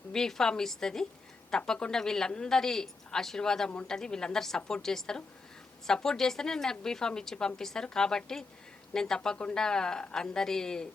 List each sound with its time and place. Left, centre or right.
0.1 s a woman's voice: centre